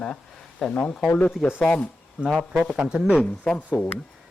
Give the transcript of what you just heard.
นะแต่น้องเขาเลือกที่จะซ่อมนะครับเพราะประกันชั้นหนึ่งซ่อมศูนย์